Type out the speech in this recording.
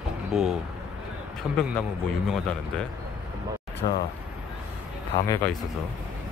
뭐 편백나무 뭐 유명하다는데. 자, 방해가 있어서.